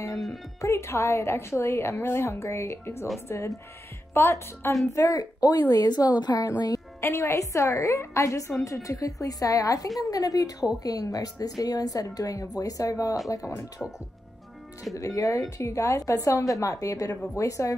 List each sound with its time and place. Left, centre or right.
0.6 s a woman's voice: left
2.8 s a woman's voice: left
3.3 s a woman's voice: left
4.1 s a woman's voice: left
4.9 s a woman's voice: left
7.0 s a woman's voice: left
10.8 s a woman's voice: left
11.6 s a woman's voice: left
15.0 s a woman's voice: left